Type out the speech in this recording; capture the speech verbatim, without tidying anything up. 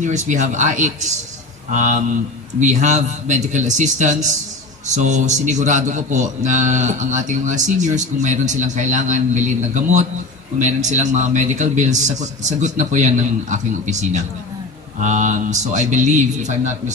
We have A I C S, um, we have medical assistance. So sinigurado ko po na ang ating mga seniors, kung meron silang kailangan bilhin na gamot, kung meron silang mga medical bills, sagot, sagot na po yan ng aking opisina. Um, so I believe, if I'm not mistaken,